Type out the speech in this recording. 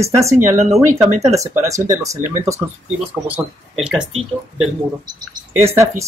Está señalando únicamente la separación de los elementos constructivos como son el castillo del muro. Esta